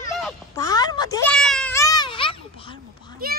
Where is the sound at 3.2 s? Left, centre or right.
Right.